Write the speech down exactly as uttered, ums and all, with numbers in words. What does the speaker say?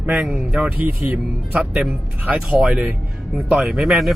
แม่งเจ้าหน้าที่ทีมซัดเต็มท้ายทอยเลย มึงต่อยไม่แม่นไม่